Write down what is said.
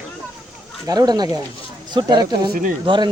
গাড়ি ওঠে না কেন? ছোট্ট একটা ধরেন।